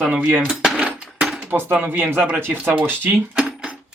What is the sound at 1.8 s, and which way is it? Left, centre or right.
Speech, right.